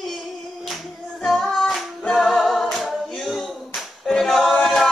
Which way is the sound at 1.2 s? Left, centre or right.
Centre.